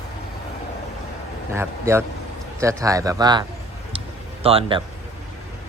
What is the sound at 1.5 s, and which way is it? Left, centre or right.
Speech, centre.